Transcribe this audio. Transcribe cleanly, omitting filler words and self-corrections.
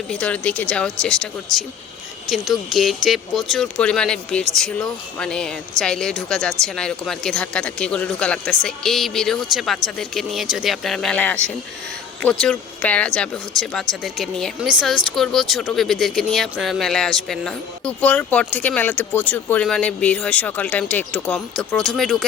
ভিতরের দিকে যাওয়ার চেষ্টা করছি, কিন্তু গেটে প্রচুর পরিমাণে ভিড় ছিল, মানে চাইলে ঢোকা যাচ্ছে না এরকম আর কি, ধাক্কা ধাক্কি করে ঢোকা লাগতেছে। এই ভিড়ে হচ্ছে বাচ্চাদেরকে নিয়ে যদি আপনারা মেলায় আসেন প্রচুর প্যারা যাবে হচ্ছে বাচ্চাদেরকে নিয়ে। আমি সাজেস্ট করব ছোট বেবিদেরকে নিয়ে আপনারা মেলায় আসবেন না। দুপুরের পর থেকে মেলাতে প্রচুর পরিমাণে ভিড় হয়, সকাল টাইমটা একটু কম। তো প্রথমে ঢুকে